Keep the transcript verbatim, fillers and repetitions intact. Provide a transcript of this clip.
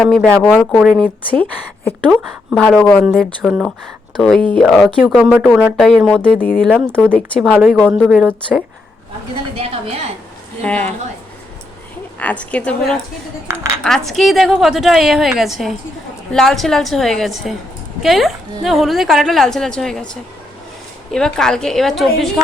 আমি ব্যবহার করে নিচ্ছি একটু ভালো গন্ধের জন্য। তো এই কিউকাম্বার টোনারটাই এর মধ্যে দিয়ে দিলাম। তো দেখছি ভালোই গন্ধ বেরোচ্ছে। হ্যাঁ, আজকে তো পুরো, আজকেই দেখো কতটা এ হয়ে গেছে, লালচে লালচে হয়ে গেছে, তাই না? না, হলুদের কালারটা লালচে লালচে হয়ে গেছে। এবার কালকে, এবার চব্বিশ।